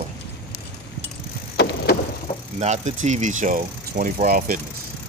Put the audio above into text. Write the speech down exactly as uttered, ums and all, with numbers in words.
Not the T V show, twenty-four hour Fitness.